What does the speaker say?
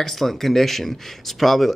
Excellent condition. It's probably